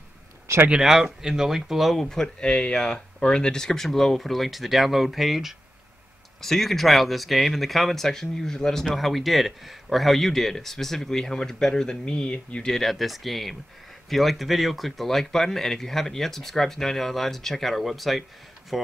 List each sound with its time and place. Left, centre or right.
0.5 s a sound: right
0.8 s speech: centre
2.0 s speech: centre
12.7 s speech: centre